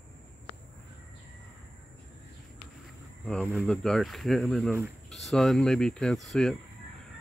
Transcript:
I'm in the dark here. I'm in the sun. Maybe you can't see it.